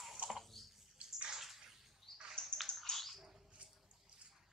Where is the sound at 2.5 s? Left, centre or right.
Centre.